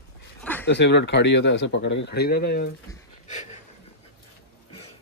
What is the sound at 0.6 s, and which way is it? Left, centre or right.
Speech, left.